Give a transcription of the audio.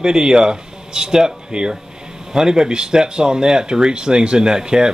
Bitty step here. Honeybaby steps on that to reach things in that cabinet.